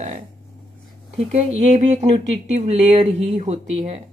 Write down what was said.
है, ठीक है। ये भी एक न्यूट्रिटिव लेयर ही होती है।